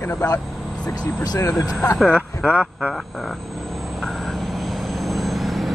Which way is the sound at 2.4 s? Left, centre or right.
Centre.